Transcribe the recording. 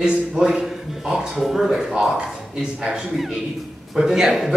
Is like October, like Oct, is actually 8, but then